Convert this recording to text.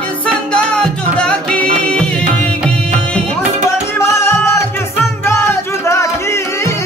څنګه جدا کیږي؟ اوس په نیمه لار کې څنګه جدا کیږي؟